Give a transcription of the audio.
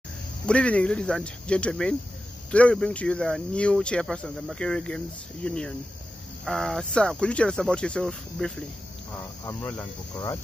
Good evening, ladies and gentlemen. Today we bring to you the new chairperson of the Makerere Games Union. Sir, could you tell us about yourself briefly? I'm Roland Vokorat.